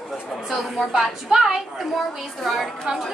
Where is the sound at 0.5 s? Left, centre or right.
Centre.